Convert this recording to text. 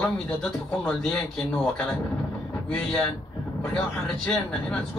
La mida dadka ku nool deegaankeenna oo kale weeyaan. Marka waxaan rajeynaynaa inaan isku.